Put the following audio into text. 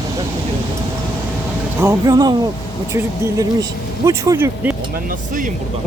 Ne yapıyorsun lan bu? Bu çocuk delirmiş. Bu çocuk Oğlum ben nasıl sığayım buradan?